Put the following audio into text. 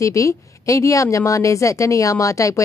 ပြီး အိန္ဒိယမြန်မာနယ်စပ်တနေရာမှာတိုက်ပွဲ